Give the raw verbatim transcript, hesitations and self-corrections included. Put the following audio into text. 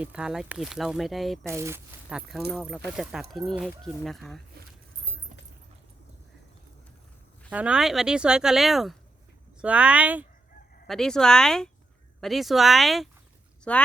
ติดภารกิจเราไม่ได้ไปตัดข้างนอกเราก็จะตัดที่นี่ให้กินนะคะ สาวน้อยหวัดดีสวยก่อนเร็ว สวย หวัดดีสวยหวัดดีสวย สวย